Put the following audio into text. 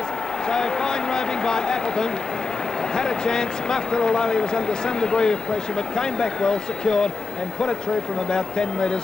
So fine roving by Appleton. Had a chance, muffed it, although he was under some degree of pressure, but came back well, secured, and put it through from about 10 metres.